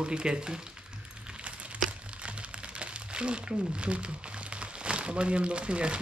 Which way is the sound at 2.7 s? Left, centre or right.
Right.